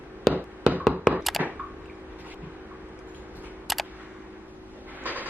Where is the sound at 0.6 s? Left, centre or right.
Right.